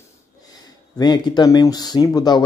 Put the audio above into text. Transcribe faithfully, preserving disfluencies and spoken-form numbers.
Vem aqui também um símbolo da